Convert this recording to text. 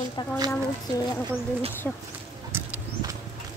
Punta ko na mo si Uncle Dionisio.